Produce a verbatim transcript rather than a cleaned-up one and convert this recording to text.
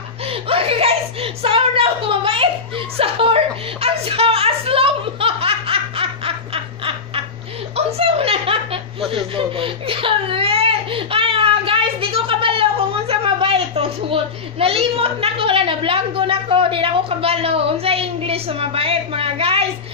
Mga guys, sour daw, mabait. Sour, ang sour aslom. Unsa mo na? What is no mabait? Grabe. Ay, mga guys, di ko kabalo kung unsa mabait. Nalimot na ko, wala na blanco na ko, di na ko kabalo. Unsa English sa mabait, mga guys.